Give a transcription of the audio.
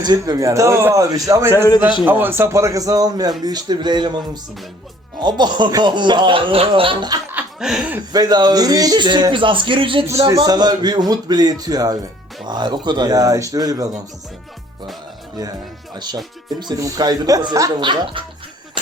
Etmiyorum yani. Tamam abi işte ama en azından Sen öyle düşün yani. ama sen para kazanamayan bir işte bile elemanımsın yani. Allah Allah. Bedava bir işte. Nereye düştük biz? Asgari ücret falan var İşte sana mı? bir umut bile yetiyor abi. Vay, o kadar yani. Ya işte öyle bir adamsın sen. Vay. Ya. Aşağı seni bu kaydını da seni de burada.